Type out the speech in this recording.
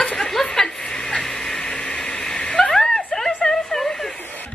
لصقت لصقت. شعري شعري شعري.